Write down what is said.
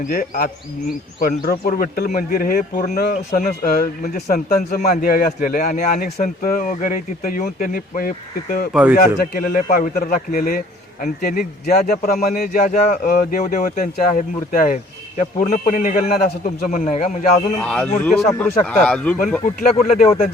म्हणजे पंढरपूर विठ्ठल मंदिर हे पूर्ण म्हणजे संतांचं मांदियाळी असलेलं आहे आणि अनेक संत वगैरे तिथं येऊन त्यांनी तिथं पूजा अर्चा केलेलं आहे, पावित्र्य राखलेले आहे. आणि त्यांनी ज्या ज्याप्रमाणे ज्या ज्या देवदेवतांच्या आहेत मूर्त्या आहेत त्या पूर्णपणे निघालणार असं तुमचं म्हणणं आहे का? म्हणजे अजून मूर्त्या सापडू शकतात, पण कुठल्या कुठल्या देवतांच्या?